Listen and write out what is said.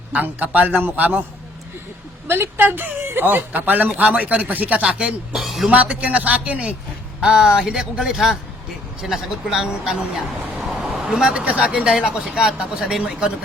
Ang kapal ng mukha mo. Baliktad. Oh, kapal ng mukha mo, ikaw nagpasikat sa akin. Lumapit ka nga sa akin eh. Ah, hindi ako galit ha. Sinasagot ko lang ang tanong niya. Lumapit ka sa akin dahil ako sikat, tapos sabihin mo ikaw.